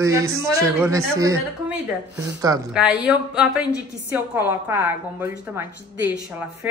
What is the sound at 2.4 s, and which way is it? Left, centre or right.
A woman's voice, centre.